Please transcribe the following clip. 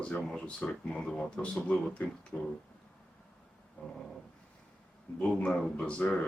Я можу це рекомендувати, особливо тим, хто був на ЛБЗ.